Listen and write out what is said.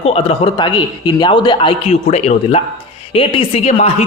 ಅದರ ಹೊರತಾಗಿ ಇನ್ಯಾವುದೇ ಆಯ್ಕೆಯೂ ಕೂಡ ಇರೋದಿಲ್ಲ. ಎಟಿಸಿಗೆ ಮಾಹಿತಿ.